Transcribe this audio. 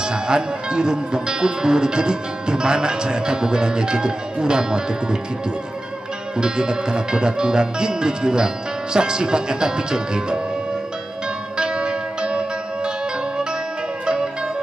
Saan irung bengkung dhuwur jadi di mana cerita boga nanya kitu urang mah teu kudu kitu nya. Kudu inget kana kodrat urang jeung rezeki urang. Sok sifat eta piceun ka hidup.